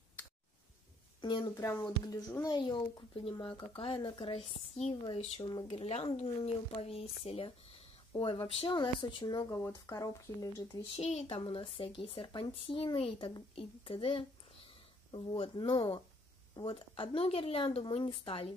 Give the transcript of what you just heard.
Не, ну прям вот гляжу на елку, понимаю, какая она красивая, еще мы гирлянду на нее повесили. Ой, вообще у нас очень много вот в коробке лежит вещей, там у нас всякие серпантины и так и т.д. Вот, но вот одну гирлянду мы не стали.